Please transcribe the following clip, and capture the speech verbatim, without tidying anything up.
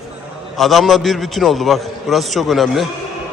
Adamla bir bütün oldu bak. Burası çok önemli.